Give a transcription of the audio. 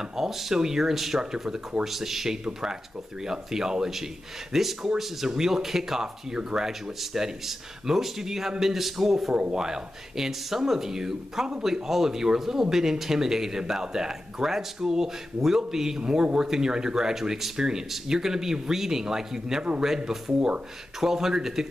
I'm also your instructor for the course, The Shape of Practical Theology. This course is a real kickoff to your graduate studies. Most of you haven't been to school for a while, and some of you, probably all of you, are a little bit intimidated about that. Grad school will be more work than your undergraduate experience. You're going to be reading like you've never read before, 1,200 to